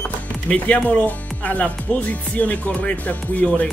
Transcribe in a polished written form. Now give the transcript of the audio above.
Mettiamolo alla posizione corretta qui ora.